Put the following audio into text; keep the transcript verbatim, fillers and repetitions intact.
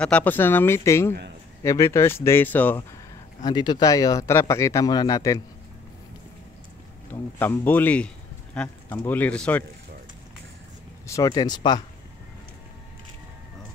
Katapos na ng meeting every Thursday, so andito tayo. Tara, pakita muna natin itong Tambuli, ha? Tambuli Resort. Resort and Spa.